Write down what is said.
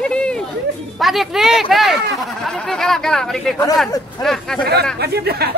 Pak Dik-dik, hei. Pak Dik-dik, kalah, kalah, Pak Dik-dik, punten. Nah, ngasih kena. Wajib dah.